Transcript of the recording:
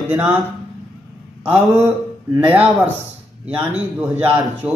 वैद्यनाथ। अब नया वर्ष यानी 2024।